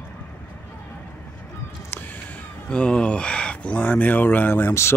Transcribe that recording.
Oh, blimey O'Reilly, I'm so